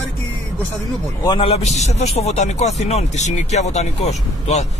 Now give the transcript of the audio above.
Την Κωνσταντινούπολη. Ο αναλαμπιστής εδώ στο Βοτανικό Αθηνών, τη συνοικία Βοτανικός.